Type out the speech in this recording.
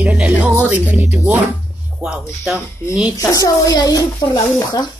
Miren el logo de Infinity War. Wow, está neta. Yo ya voy a ir por la bruja.